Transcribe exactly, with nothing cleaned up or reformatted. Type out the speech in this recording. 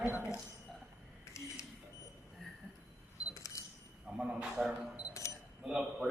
అమ్మ నమస్కారం. మళ్ళీ.